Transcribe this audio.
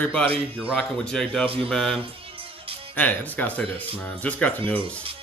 Everybody, you're rocking with JW, man. Hey, I just gotta say this, man. Just got the news.